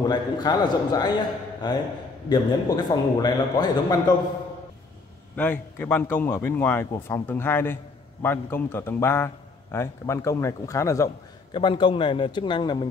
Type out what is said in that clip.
Này cũng khá là rộng rãi nhé. Đấy, điểm nhấn của cái phòng ngủ này là có hệ thống ban công. Đây, cái ban công ở bên ngoài của phòng tầng 2 đây, ban công ở tầng 3. Đấy, cái ban công này cũng khá là rộng. Cái ban công này là chức năng là mình.